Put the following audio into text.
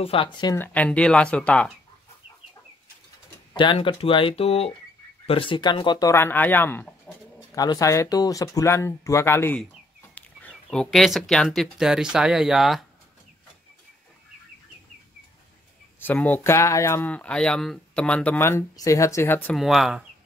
Vaksin ND Lasota. Dan kedua itu bersihkan kotoran ayam. Kalau saya itu sebulan 2 kali. Oke, sekian tips dari saya ya. Semoga ayam-ayam teman-teman sehat-sehat semua.